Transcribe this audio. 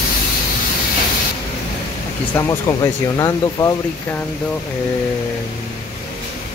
Aquí estamos confeccionando, fabricando.